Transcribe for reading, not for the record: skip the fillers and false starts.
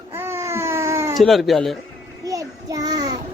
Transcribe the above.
કેટલા રૂપિયા લે? 2000.